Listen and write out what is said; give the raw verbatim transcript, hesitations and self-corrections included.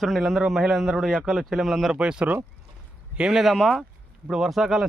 వీళ్ళందరూ మహిళలందరూ కూడా, అక్కలు చెల్లెమ్మలందరూ పోయిస్తారు. ఏం లేదమ్మా, ఇప్పుడు వర్షాకాలం.